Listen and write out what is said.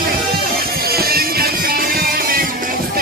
(no speech)